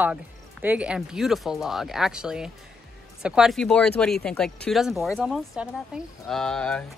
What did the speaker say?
Big and beautiful log, actually. So quite a few boards. What do you think? Like 2 dozen boards almost out of that thing?